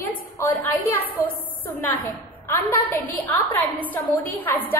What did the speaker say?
और आइडियाज को सुनना है। Undoubtedly, our Prime Minister Modi has done.